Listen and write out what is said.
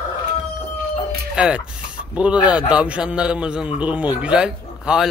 Evet. Burada da tavşanlarımızın durumu güzel. Hala.